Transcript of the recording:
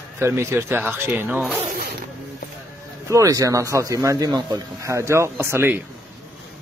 Fermeture تاعها خشينه في l'original خاوتي، ما عندي ما نقول لكم، حاجة أصلية.